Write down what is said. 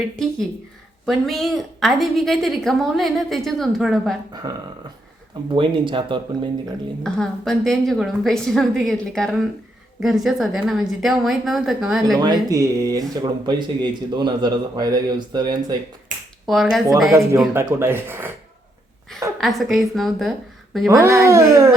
ठीक आहे, पण मी आधी मी काहीतरी कमावलंय ना त्याच्यातून थोडंफार. हां, वहिनींच्या हातावर पण मेहंदी काढली ना. हां, पण त्यांच्याकडून पैसे नव्हते घेतले, कारण घरच्याच होत्या ना, म्हणजे तेव्हा माहीत नव्हतं का माझं लग्न आहे. तुला माहिती आहे, यांच्याकडून पैसे घ्यायचे, 2000चा फायदा घेऊस तर यांचा एक पोरगाच पोरगाच direct घेऊन टाकू डायरेक्ट. असं काहीच नव्हतं, म्हणजे मला हे.